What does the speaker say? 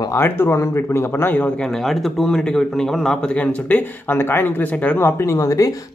அடுத்து ஒரு 1 minute wait பண்ணிங்க அப்படின்னா 20 காயின், அடுத்து 2 மினிட்டுக்கு வெயிட் பண்ணிங்க அப்படின்னா 40 காயின் சொல்லிட்டு அந்த காயின் இன்க்ரீஸ் ஆகிட்டே இருக்கும். அப்படி நீங்கள் வந்துட்டு